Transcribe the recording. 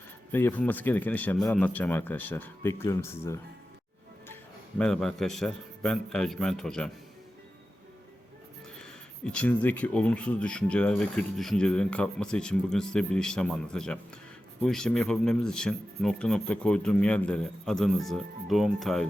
Ve yapılması gereken işlemleri anlatacağım arkadaşlar. Bekliyorum sizleri. Merhaba arkadaşlar, ben Ercüment Hocam. İçinizdeki olumsuz düşünceler ve kötü düşüncelerin kalkması için bugün size bir işlem anlatacağım. Bu işlemi yapabilmemiz için nokta nokta koyduğum yerlere adınızı, doğum tarihinizi,